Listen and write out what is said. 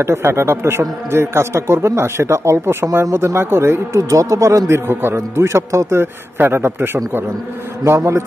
Fat adaptation যে কাজটা করবেন না, সেটা অল্প সময়ের মধ্যে না করে একটু যত পারেন দীর্ঘ করেন। 2 সপ্তাহতে ফ্যাট অ্যাডাপ্টেশন করেন। নর্মালি।